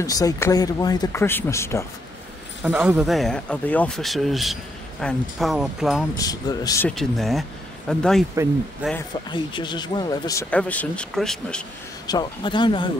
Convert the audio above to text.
Since they cleared away the Christmas stuff. And over there are the offices and power plants that are sitting there, and they've been there for ages as well, ever since Christmas. So I don't know.